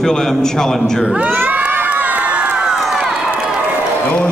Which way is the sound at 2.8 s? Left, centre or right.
Centre.